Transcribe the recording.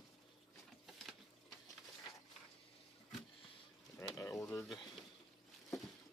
Alright, I ordered.